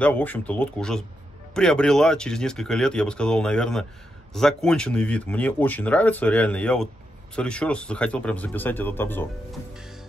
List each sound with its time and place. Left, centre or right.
0.0 s speech: centre